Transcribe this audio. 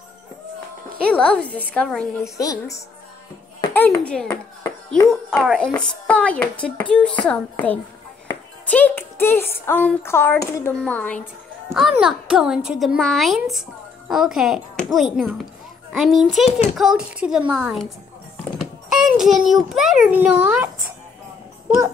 She loves discovering new things. Engine, you are inspired to do something. Take this car to the mines. I'm not going to the mines. Okay, wait, no. I mean, take your coach to the mines. Engine, you better not. What?